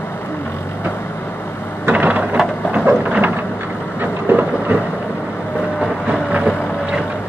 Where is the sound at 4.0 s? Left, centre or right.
Right.